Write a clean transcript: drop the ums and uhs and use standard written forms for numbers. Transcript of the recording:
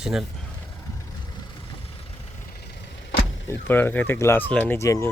Original. ఇప్పటివరకైతే గ్లాసులు అన్నీ genuine.